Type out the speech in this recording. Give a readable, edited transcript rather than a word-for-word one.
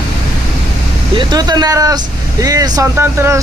ये तू तो नाराज, ये स्वतंत्र।